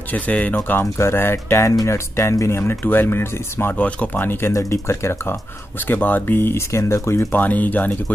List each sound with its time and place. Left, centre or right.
0.1 s speech: centre
0.7 s speech: left
3.7 s speech: centre
4.5 s speech: left
5.9 s speech: left
7.3 s speech: left